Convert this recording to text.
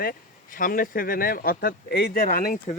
সামনের সিজনে, অর্থাৎ এই যে রানিং সিজন।